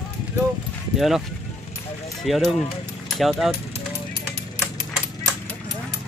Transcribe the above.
Yun o. Si Odong, shout out.